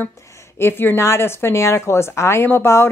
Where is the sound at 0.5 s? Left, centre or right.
Left.